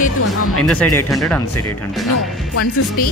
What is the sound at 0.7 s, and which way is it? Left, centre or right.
Speech, centre.